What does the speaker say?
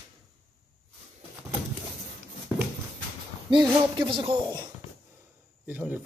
Need help? Give us a call. 800.